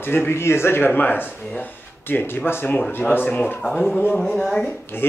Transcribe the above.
Tilimbikire zachikati mayasi. Tiye tipase moto, tipase moto. Apani kunyamula ina ake.